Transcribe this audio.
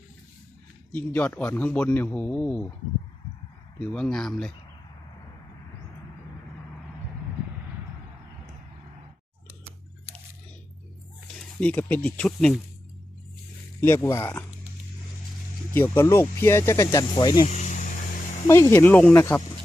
ยิ่งยอดอ่อนข้างบนเนี่ยโห ถือว่างามเลย นี่ก็เป็นอีกชุดหนึ่ง เรียกว่า เกี่ยวกับโรคเพี้ยจักจั่นฝอยเนี่ย ไม่เห็นลงนะครับ